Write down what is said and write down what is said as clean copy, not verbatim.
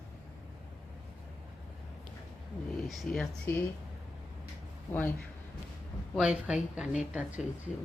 AC আছে, wifi connect আছে। ওই যে।